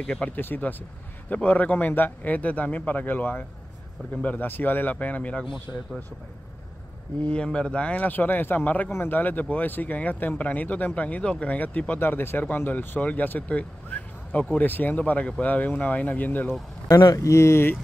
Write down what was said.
Qué parchecito así. Te puedo recomendar este también para que lo hagas, porque en verdad sí vale la pena. Mira cómo se ve todo eso para ahí. Y en verdad en las horas estas más recomendables te puedo decir que vengas tempranito, tempranito, o que vengas tipo atardecer cuando el sol ya se esté oscureciendo para que pueda ver una vaina bien de loco. Bueno, y